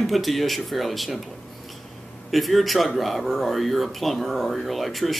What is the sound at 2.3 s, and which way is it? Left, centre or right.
Speech, centre.